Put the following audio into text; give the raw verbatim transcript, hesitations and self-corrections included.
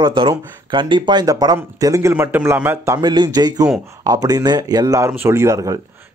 தரும். கண்டிப்பாக இந்த படம் தெலுங்கில் மட்டும் இல்லாமல் தமிழ்லையும் ஜெயிக்கும் அப்படின்னு எல்லாரும் சொல்கிறார்கள்.